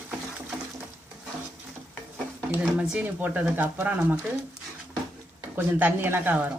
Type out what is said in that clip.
இது நம்ம சீனி போட்டதுக்கு அப்புறம் நமக்கு கொஞ்சம் தண்ணி எனக்கா வரும்.